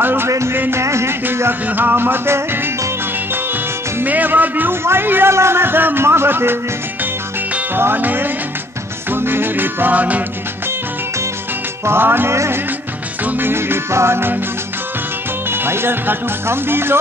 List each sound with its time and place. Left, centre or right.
0.0 s music: right
0.3 s music: right
1.7 s speech: right
4.0 s speech: right
7.7 s speech: right
9.1 s music: right
11.8 s speech: right
15.5 s speech: right